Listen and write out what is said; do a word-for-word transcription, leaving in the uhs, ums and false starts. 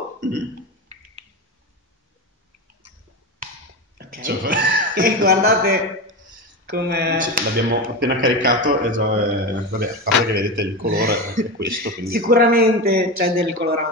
Mm. Ok. Cioè, E guardate come... Sì, l'abbiamo appena caricato e già è... Vabbè, a parte che vedete il colore è questo, quindi... Sicuramente c'è del colorante.